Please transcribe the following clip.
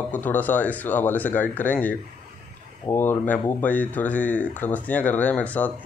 आपको थोड़ा सा इस हवाले से गाइड करेंगे। और महबूब भाई थोड़ी सी खड़मस्तियाँ कर रहे हैं मेरे साथ।